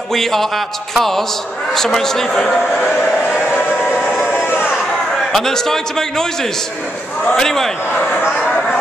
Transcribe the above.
We are at Cars, somewhere in Sleaford. And they're starting to make noises. Anyway.